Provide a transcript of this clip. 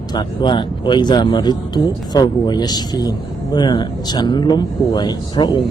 ตรัสว่าوإذا مرضت فهو يشفين เมื่อฉันล้มป่วย พระองค์